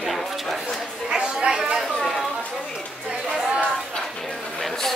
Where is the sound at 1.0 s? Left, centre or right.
Right.